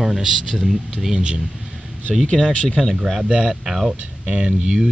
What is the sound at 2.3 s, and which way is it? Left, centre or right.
Speech, centre.